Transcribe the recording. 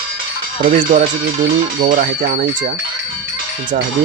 प्रवेशद्वाराचे जे दोन्ही गौर आहे त्या आणायच्या. त्यांचा.